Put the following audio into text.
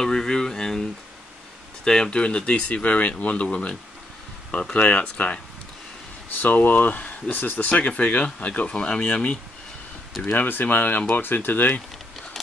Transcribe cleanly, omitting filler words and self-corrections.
Review, and today I'm doing the DC variant Wonder Woman by PlayArts Kai. So this is the second figure I got from AmiAmi. If you haven't seen my unboxing today,